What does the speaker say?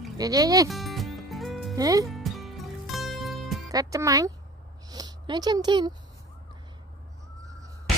เดี๋ยวเดี๋ยว ฮะ กัดทำไม ไอ้เช่นทิน